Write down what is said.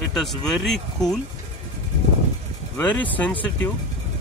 It is very cool, very sensitive.